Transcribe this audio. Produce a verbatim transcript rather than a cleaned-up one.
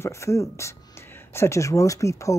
Foods, such as roast beef po'